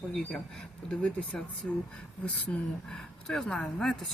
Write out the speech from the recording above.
Повітрям, подивитися цю весну. Хто я знає, знаєте,